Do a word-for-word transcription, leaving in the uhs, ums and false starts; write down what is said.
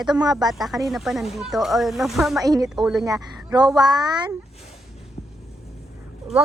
Itong mga bata, kanina pa nandito. Oh, mainit ulo niya. Rowan! Wag.